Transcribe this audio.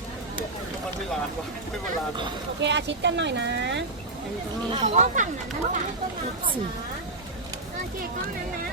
มันไม่ลานวะไม่เวลาน โอเคอาชิดกันหน่อยนะ เพราะว่าฝั่งนั้นมันฝั่ง โอเคกล้องนั้นนะ